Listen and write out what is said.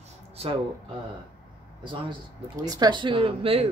So, as long as the police don't come Especially me.